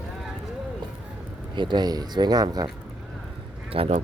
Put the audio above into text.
เฮ็ดได้สวยงามครับ การออก